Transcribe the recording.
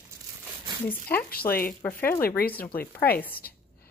These actually were fairly reasonably priced.